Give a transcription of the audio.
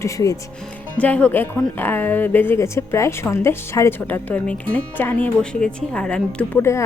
শুয়েছি। যাই হোক, এখন বেজে গেছে প্রায় সন্ধ্যে 6:30। তো আমি এখানে চা নিয়ে বসে গেছি। আর আমি দুপুরে